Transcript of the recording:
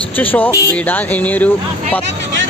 show വിടാൻ ഇനിയൊരു 10